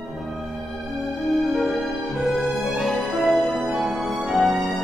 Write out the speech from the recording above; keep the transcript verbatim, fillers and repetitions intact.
(no speech)